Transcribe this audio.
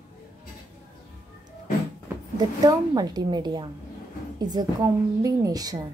The term multimedia is a combination.